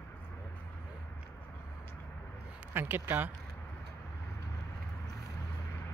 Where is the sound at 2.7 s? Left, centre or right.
Right.